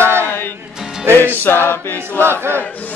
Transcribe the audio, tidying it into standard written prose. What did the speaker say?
Is saampjes lachen.